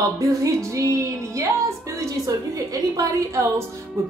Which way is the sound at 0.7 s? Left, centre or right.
Right.